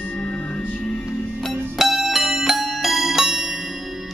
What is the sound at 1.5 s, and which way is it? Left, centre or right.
Music, centre.